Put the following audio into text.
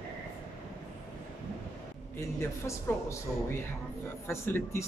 In the first floor also, we have facilities.